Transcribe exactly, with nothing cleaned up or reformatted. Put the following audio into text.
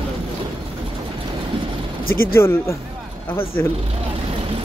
Sikit Jul. Awas Jul.